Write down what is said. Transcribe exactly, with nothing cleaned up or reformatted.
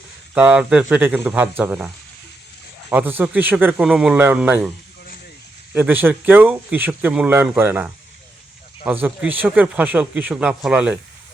তাদের পেটে কিন্তু ভাত যাবে না। অথচ কৃষকের কোনো মূল্যায়ন নাই। এদেশের কেউ কৃষককে মূল্যায়ন করে না। অথচ কৃষকের ফসল কৃষক না ফলালে।